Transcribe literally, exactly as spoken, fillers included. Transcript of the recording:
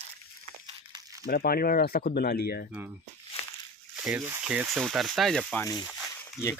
मतलब पानी वाला रास्ता खुद बना लिया है। हाँ, खेत खेत से उतरता है जब पानी ये।